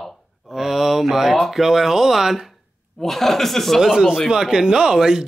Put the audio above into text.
Oh my god! Wait, hold on. Wow, this is so unbelievable. This is fucking no.